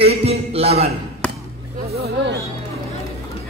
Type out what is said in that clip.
18-11.